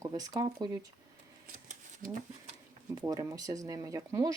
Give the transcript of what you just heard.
Вискакують. Ну, боремося з ними як можемо.